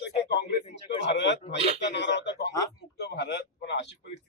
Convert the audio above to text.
की काँग्रेस मुक्त भारत, भाजपचा नारा होता काँग्रेस मुक्त भारत, पण अशी परिस्थिती.